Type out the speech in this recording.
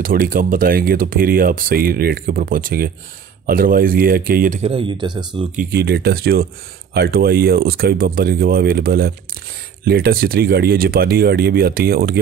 थोड़ी कम बताएंगे तो फिर ही आप सही रेट के ऊपर पहुँचेंगे। अदरवाइज़ ये है कि ये देखें ना, ये जैसे सुजुकी की लेटेस्ट जो आल्टो आई है उसका भी बम्पर इनके पास अवेलेबल है। लेटेस्ट जितनी गाड़ियाँ, जापानी गाड़ियाँ भी आती हैं उनके।